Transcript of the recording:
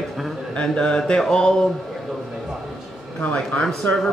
And they're all kind of like ARM server.